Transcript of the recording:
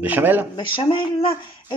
Besciamella. Besciamella. E